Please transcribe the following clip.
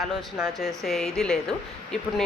ఆలోచన చేసే ఇది లేదు. ఇప్పుడు.